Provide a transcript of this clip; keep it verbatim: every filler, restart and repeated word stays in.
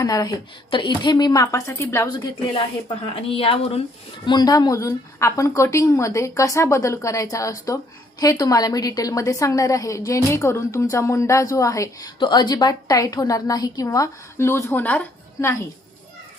आहे. तर इथे मी मापासाठी ब्लाऊज घेतलेला आहे पहा, आणि यावरून मुंढा मोजून आपण कटिंगमध्ये कसा बदल करायचा असतो हे तुम्हाला मी डिटेलमध्ये सांगणार आहे, जेणेकरून तुमचा मुंडा जो आहे तो अजिबात टाईट होणार नाही किंवा लूज होणार नाही.